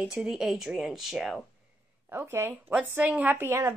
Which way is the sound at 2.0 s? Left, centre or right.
Right.